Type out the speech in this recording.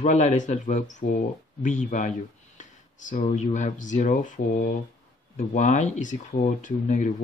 Right like this, that work for b value. So you have 0 for the y is equal to negative.